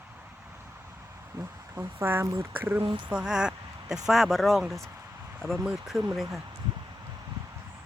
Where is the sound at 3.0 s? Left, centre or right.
Centre.